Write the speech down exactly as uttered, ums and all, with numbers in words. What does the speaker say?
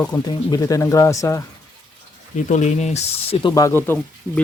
Kunting bili tayo ng grasa. Dito linis. Ito bago tong.